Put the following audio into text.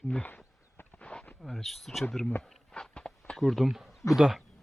Şimdi araçüstü çadırımı kurdum. Bu da